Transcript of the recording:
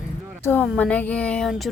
So ಮನೆಗೆ ಒಂಚೂರು.